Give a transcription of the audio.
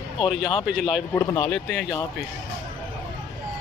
और यहाँ पे जो लाइव गुड़ बना लेते हैं यहाँ पे।